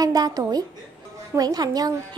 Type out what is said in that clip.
23 tuổi, Nguyễn Thành Nhân,